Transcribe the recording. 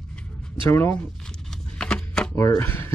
Terminal, or